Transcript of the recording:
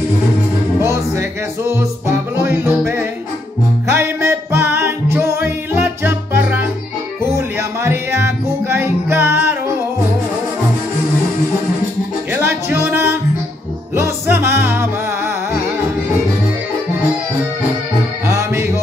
José, Jesús, Pablo y Lupe, Jaime, Pancho y la Chaparra, Julia, María, Cuca y Caro, que la Chona los amaba. Amigos.